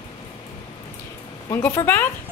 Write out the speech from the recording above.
Want to go for a bath?